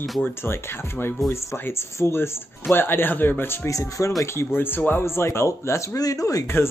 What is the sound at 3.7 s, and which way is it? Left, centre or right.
Speech, left.